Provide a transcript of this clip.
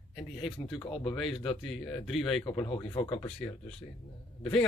En die heeft natuurlijk al bewezen dat hij 3 weken op een hoog niveau kan presteren. Dus de vinger.